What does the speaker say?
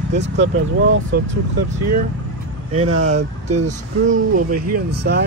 This clip as well, so two clips here. And there's a screw over here on the side.